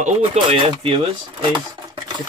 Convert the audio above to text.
All we've got here, viewers, is the